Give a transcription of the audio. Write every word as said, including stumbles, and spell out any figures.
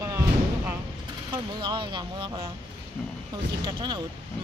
啊，佢唔會攞去就冇攞佢啊。佢結格真係會。